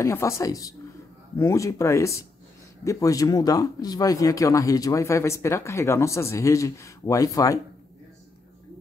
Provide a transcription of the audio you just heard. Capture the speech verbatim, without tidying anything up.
Faça isso. Mude para esse. Depois de mudar, a gente vai vir aqui, ó, na rede Wi-Fi, vai esperar carregar nossas redes Wi-Fi.